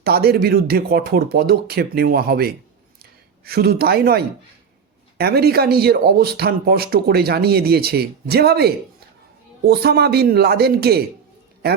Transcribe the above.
তাদের বিরুদ্ধে কঠোর পদক্ষেপ নেওয়া হবে। শুধু তাই নয়, আমেরিকা নিজের অবস্থান স্পষ্ট করে জানিয়ে দিয়েছে, যেভাবে ওসামা বিন লাদেনকে।